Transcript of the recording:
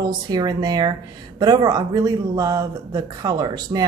Here and there, but overall I really love the colors. Now